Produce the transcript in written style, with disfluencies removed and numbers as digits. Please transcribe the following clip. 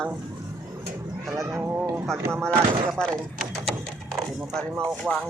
Talagang pagmamalasik ka pa rin, hindi mo pa rin makukuha ang